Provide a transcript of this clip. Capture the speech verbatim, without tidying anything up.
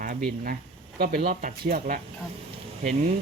บินนะ ก็เป็นรอบตัดเชือกแล้ว ครับ เห็น